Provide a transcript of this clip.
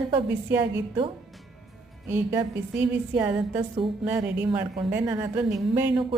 ಸ್ವಲ್ಪ ಬಿಸಿಯಾಗಿತ್ತು. ಈಗ ಬಿಸಿ ಬಿಸಿ ಆದಂಥ ಸೂಪ್ನ ರೆಡಿ ಮಾಡಿಕೊಂಡೆ. ನನ್ನ ಹತ್ರ ನಿಂಬೆಹಣ್ಣು ಕೂಡ.